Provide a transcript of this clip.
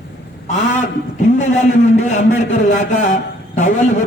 ఆ కింది గల్లి నుండి అంబేద్కర్ దాకా టవల్.